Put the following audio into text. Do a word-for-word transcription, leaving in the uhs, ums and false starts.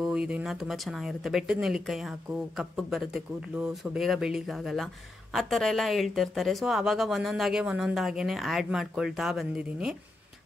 ಇದು ಇನ್ನೂ ತುಂಬ ಚೆನ್ನಾಗಿರುತ್ತೆ, ಬೆಟ್ಟದ ನೆಲ್ಲಿಕಾಯಿ ಹಾಕು, ಕಪ್ಪಗೆ ಬರುತ್ತೆ ಕೂದಲು, ಸೊ ಬೇಗ ಬೆಳ್ಳಿಗಾಗಲ್ಲ, ಆ ಥರ ಎಲ್ಲ ಹೇಳ್ತಿರ್ತಾರೆ. ಸೊ ಆವಾಗ ಒಂದೊಂದಾಗೆ ಒಂದೊಂದಾಗೇ ಆ್ಯಡ್ ಮಾಡ್ಕೊಳ್ತಾ ಬಂದಿದ್ದೀನಿ.